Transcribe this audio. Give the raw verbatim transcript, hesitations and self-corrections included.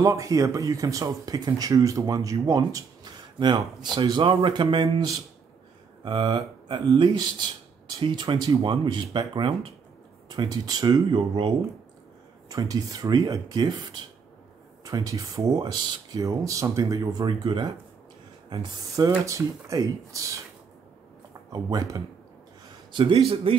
A lot here, but you can sort of pick and choose the ones you want. Now, Cesar recommends uh, at least T twenty-one, which is background, twenty-two, your role, twenty-three, a gift, twenty-four, a skill, something that you're very good at, and thirty-eight, a weapon. So these, these